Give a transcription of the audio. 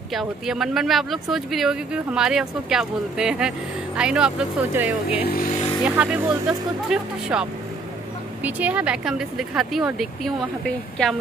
क्या होती है। मन मन में आप लोग सोच भी रहे होगे कि हमारे यहाँ उसको क्या बोलते हैं। I know आप लोग सोच रहे होगे। यहाँ पे बोलते हैं उसको थ्रिफ्ट शॉप। पीछे है, बैक कैमरे से दिखाती हूँ और देखती हूँ वहाँ पे क्या।